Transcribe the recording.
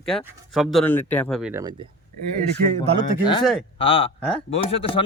সব ধরনের ট্যাপ হবে এটার মধ্যে। এটা কি ভালো থেকে হইছে? হ্যাঁ। হ্যাঁ? ভবিষ্যতে।